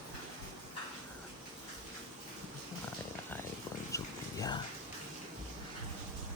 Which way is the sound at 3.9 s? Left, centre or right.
Centre.